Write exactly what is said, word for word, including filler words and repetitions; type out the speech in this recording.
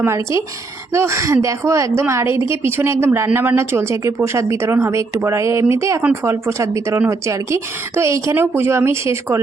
আর কি। তো দেখো একদম, আর এইদিকে পিছনে একদম রান্না বান্না চলছে আর কি, প্রসাদ বিতরণ হবে একটু পরে। এমনিতেই এখন ফল প্রসাদ বিতরণ হচ্ছে আর কি। তো এইখানেও পুজো আমি শেষ করলাম।